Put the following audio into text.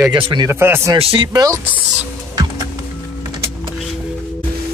I guess we need to fasten our seatbelts.